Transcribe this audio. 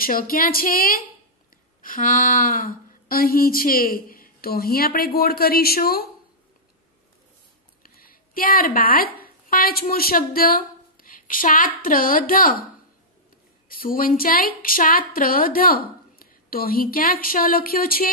ક્ષ ક્યાં છે? હા, અહીં છે. તો અહીં આપણે ગોળ કરીશું. ત્યારબાદ પાંચમો શબ્દ ક્ષાત્રધ. શું વંચાય? ક્ષાત્રધ. તો અહીં ક્યાં ક્ષ લખ્યો છે?